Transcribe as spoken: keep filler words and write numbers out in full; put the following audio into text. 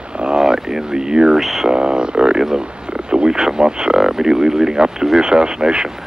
uh, in the years, uh, or in the, the weeks and months uh, immediately leading up to the assassination.